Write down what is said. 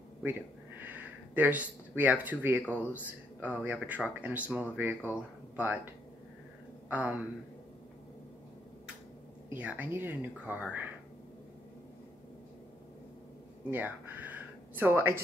We do. We have two vehicles. We have a truck and a smaller vehicle, but yeah, I needed a new car. Yeah. So I